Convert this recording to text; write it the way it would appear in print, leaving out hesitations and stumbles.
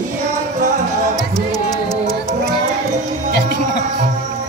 Jadi.